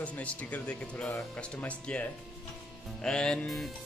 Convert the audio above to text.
उसमें स्टिकर दे के थोड़ा कस्टमाइज किया है। एंड।